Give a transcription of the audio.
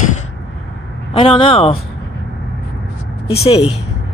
I don't know. You see.